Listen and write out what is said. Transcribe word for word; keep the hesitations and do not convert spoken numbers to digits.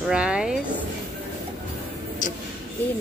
Rice.